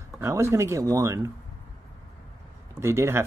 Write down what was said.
I was going to get one. They did have